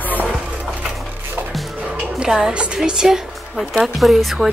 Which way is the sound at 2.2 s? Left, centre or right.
Centre.